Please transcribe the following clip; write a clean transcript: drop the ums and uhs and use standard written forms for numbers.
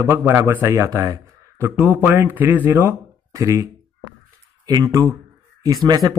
लगभग बराबर सही आता है। तो 2.303 इंटू इसमें से।